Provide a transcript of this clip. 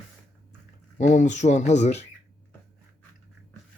Mamamız şu an hazır.